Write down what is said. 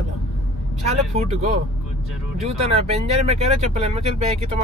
छाले फूट गो। कुछ जरूरी जूता ना पहन जा, मैं कह रहा चप्पल में चल बैग की तो।